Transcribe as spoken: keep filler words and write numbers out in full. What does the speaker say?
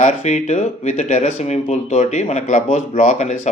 Feet with terrace swimming pool తోటి మన club house black అనేది.